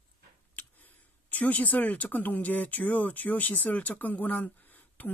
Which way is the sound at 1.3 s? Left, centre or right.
Left.